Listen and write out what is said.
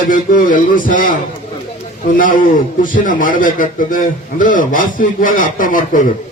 ಬೇಕು. ಎಲ್ಲರೂ ಸಹ ನಾವು ಕೃಷಿನ ಮಾಡ್ಬೇಕಾಗ್ತದೆ. ಅಂದ್ರೆ ವಾಸ್ತವಿಕವಾಗಿ ಅರ್ಥ ಮಾಡ್ಕೊಳ್ಬೇಕು.